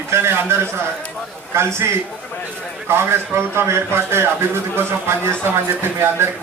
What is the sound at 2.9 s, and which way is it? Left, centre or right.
A man's voice, right.